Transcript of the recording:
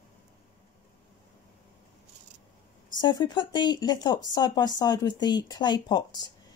So if we put the lithops side by side with the clay pot